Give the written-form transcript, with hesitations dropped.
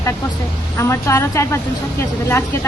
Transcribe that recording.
করছে, আমার তো আরো 4-5 জন সাথী আছে, তাহলে আজকে।